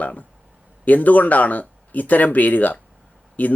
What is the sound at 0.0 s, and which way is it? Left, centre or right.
Speech, left.